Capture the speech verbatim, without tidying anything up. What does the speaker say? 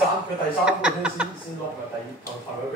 三佢第三個圈先先碌啊，第二頭頭兩個。